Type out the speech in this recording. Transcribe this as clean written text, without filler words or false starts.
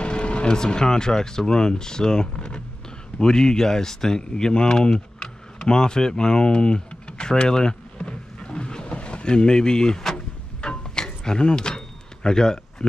And some contracts to run. So what do you guys think? Get my own Moffett, my own trailer, and maybe, I don't know, I got